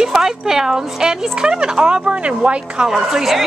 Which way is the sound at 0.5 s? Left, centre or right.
Centre.